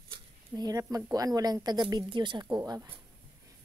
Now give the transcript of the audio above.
Mahirap magkuan, walang taga-video sa kuha.